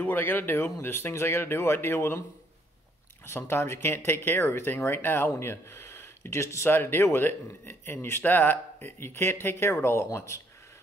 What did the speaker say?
What I got to do. There's things I got to do. I deal with them. Sometimes you can't take care of everything right now when you just decide to deal with it and you start. You can't take care of it all at once.